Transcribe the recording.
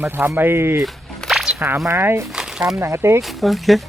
มาทำไอ้ หาไม้ทำหนังกระติก โอเค